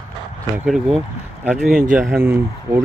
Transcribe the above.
자, 그리고 나중에 이제 한 5,